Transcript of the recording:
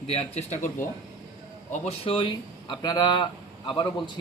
দেওয়ার চেষ্টা করব। অবশ্যই আপনারা, আবারও বলছি।